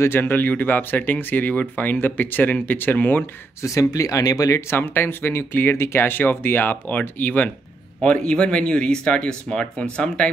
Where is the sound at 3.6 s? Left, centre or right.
Left.